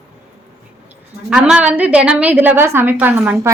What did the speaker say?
அம்மா வந்து தினமே இதில் தான் சமைப்பாங்க. மண்பானை.